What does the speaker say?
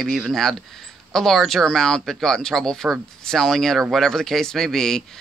Maybe even had a larger amount but got in trouble for selling it or whatever the case may be.